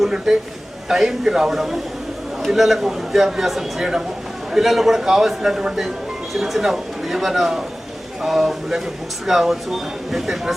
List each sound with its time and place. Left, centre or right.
0.0 s a man's voice: centre